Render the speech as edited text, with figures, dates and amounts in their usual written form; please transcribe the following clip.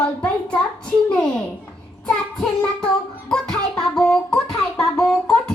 জলপাই চাচ্ছি নে। চাচ্ছেন না তো কোথায় পাবো, কোথায় পাবো, কোথায়?